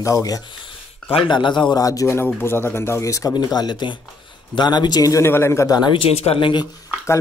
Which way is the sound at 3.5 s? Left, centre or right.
Left.